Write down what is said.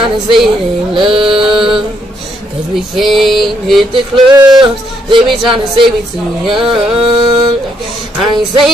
To say it ain't love, 'cause we can't hit the clubs. They be trying to say we too young. I ain't saying.